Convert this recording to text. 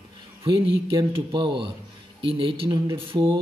When he came to power in 1804.